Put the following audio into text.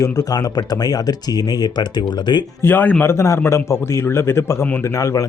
ஒன்று காணப்பட்டமை அதிர்ச்சியினை ஏற்படுத்தியுள்ளது. யாழ் மருதனார்மடம் பகுதியில் உள்ள வெதுப்பகம் ஒன்றினால்